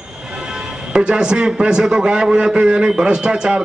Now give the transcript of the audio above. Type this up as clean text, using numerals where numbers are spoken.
85 पैसे तो गायब हो जाते हैं, यानी भ्रष्टाचार।